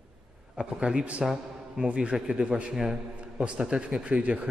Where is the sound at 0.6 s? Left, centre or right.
Centre.